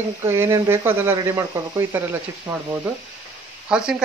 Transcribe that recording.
ಏನೇನು ಬೇಕೋ ಅದೆಲ್ಲ ರೆಡಿ ಮಾಡ್ಕೋಬೇಕು. ಈ ಥರ ಎಲ್ಲ ಚಿಪ್ಸ್ ಮಾಡ್ಬೋದು. ಹಲಸಿನಕಾಯಿ.